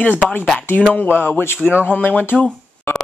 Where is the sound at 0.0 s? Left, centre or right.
Left.